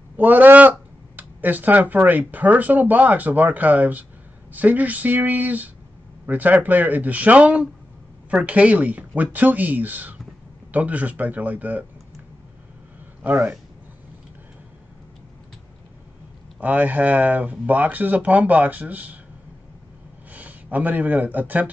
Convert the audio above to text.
What up? It's time for a personal box of Archives Signature Series Retired Player Edition for Kaylee with two E's. Don't disrespect her like that. All right. I have boxes upon boxes. I'm not even going to attempt